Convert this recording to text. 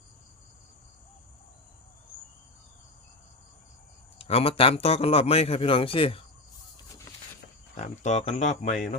เอามาตามต่อกันรอบใหม่ครับพี่น้องสิ ตามต่อกันรอบใหม่เนาะ